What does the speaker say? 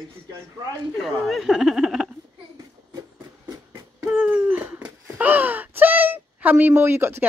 She's going cray cray. Two. How many more you got to get?